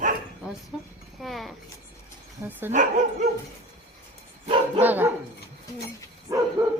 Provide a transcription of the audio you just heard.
असं. हा. असं ना, बघा.